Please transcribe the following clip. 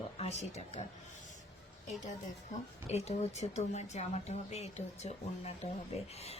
80 টাকা। এটা দেখো, এটা হচ্ছে তোমার জামাটা হবে, এটা হচ্ছে ওড়নাটা হবে।